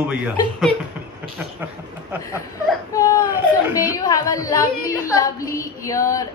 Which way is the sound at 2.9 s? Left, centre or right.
Centre.